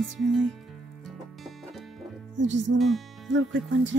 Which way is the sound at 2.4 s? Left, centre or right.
Right.